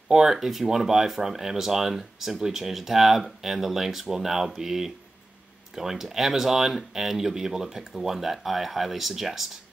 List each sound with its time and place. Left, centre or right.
0.1 s speech: centre